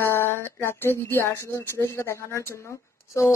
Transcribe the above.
রাত্রে দিদি আসলো ছিল সেটা দেখানোর জন্য। সো।